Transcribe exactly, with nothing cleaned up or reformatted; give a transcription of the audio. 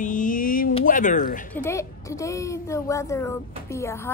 Weather. Today, today the weather will be a high.